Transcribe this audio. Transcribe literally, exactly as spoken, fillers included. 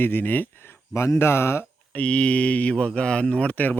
ಇದ್ದೀನಿ. ಬಂದ ಈ ಇವಾಗ ನೋಡ್ತಾ ಇರ್ಬೋದು.